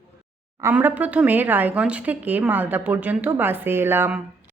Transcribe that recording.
আমরা প্রথমে রায়গঞ্জ থেকে মালদা পর্যন্ত বাসে এলাম।